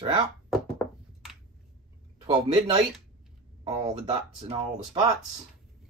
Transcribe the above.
Are out. 12 midnight. All the dots and all the spots.